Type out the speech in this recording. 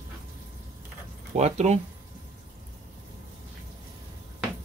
4.